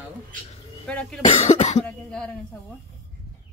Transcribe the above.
Pero aquí lo podemos hacer para que agarren el sabor.